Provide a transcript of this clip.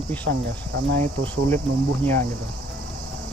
Pisang guys, karena itu sulit numbuhnya gitu.